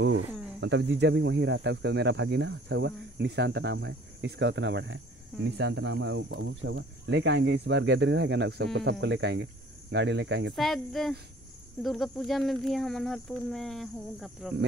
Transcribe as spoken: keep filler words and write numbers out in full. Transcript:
मतलब जीजा भी वहीं रहता है उसका, मेरा भागीना अच्छा हुआ, निशांत नाम है इसका, उतना बड़ा है निशांत नाम है, वो अच्छा हुआ। लेके आएंगे इस बार, गैदरिंग रहेगा ना, सबको सबको लेके आएंगे, गाड़ी लेके आएंगे। शायद दुर्गा पूजा में भी हम मनोहरपुर में होगा प्रोग्राम।